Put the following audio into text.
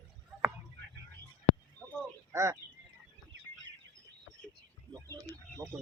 হ্যাঁ।